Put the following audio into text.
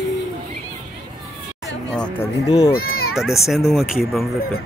Ó, tá vindo outro. Tá descendo um aqui, vamos ver.